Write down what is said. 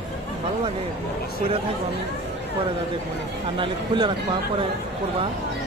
ভালো লাগে, পরে থাকবো আমি, পরে যা দেখবো, আর নাহলে খুলে রাখবা, পরে করবা।